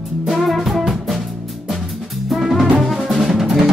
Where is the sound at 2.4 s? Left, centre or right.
Centre.